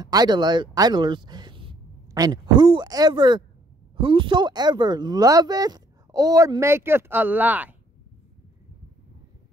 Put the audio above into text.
Idlers, and whosoever loveth or maketh a lie.